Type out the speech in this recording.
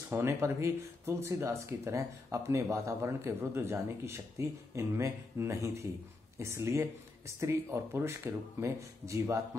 होने पर भी तुलसीदास की तरह अपने वातावरण के विरुद्ध जाने की शक्ति इनमें नहीं थी। इसलिए स्त्री और पुरुष के रूप में जीवात्मा।